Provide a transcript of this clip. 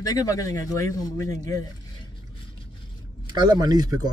Thinking about getting a glazed one, but we didn't get it. I let my niece pick all.